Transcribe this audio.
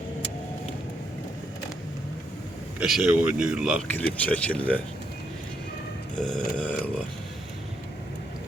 Qəşəng oynayırlar, klip çəkirlər. Allah.